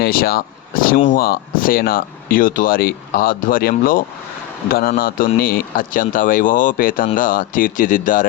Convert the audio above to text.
గణేశ సింహ సేన యూత్ వారి ఆధ్వర్యంలో గణనాథుణ్ణి అత్యంత వైభవోపేతంగా తీర్చిదిద్దారు.